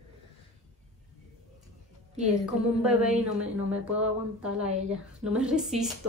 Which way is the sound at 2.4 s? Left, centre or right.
Centre.